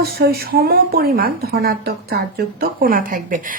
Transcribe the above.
অবশ্যই সম পরিমাণ ধনাত্মক চার্জযুক্ত কণা থাকবে।